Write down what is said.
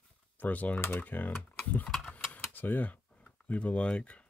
for as long as I can. So yeah, leave a like.